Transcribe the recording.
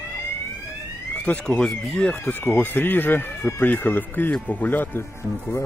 Хтось когось б'є, хтось когось ріже. Ви приїхали в Київ погуляти, фунікулер.